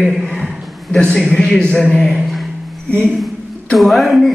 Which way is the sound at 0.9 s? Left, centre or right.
Centre.